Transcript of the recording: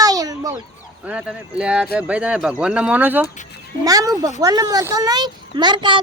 એમ બહુ. અને તમે એટલે આ તમે ભાઈ, તમે ભગવાનને માનો છો? ના, હું ભગવાનને માનતો નહીં. માર.